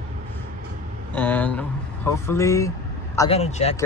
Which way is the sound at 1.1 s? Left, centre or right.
Centre.